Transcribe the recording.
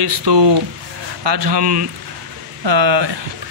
तो आज हम।